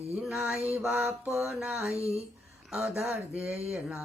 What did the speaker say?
नाही बाप नाही आधार देना.